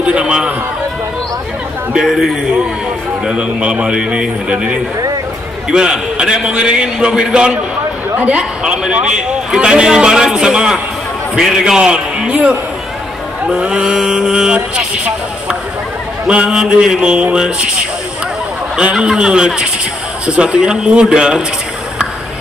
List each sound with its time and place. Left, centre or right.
0.0 s a man's voice: centre
2.0 s a man's voice: centre
3.3 s a man's voice: centre
18.8 s a man's voice: centre